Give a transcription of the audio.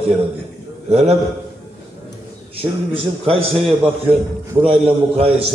Yer alıyor. Öyle mi? Şimdi bizim Kayseri'ye bakıyor, burayla mukayese.